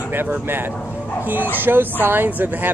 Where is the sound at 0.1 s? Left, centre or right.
Right.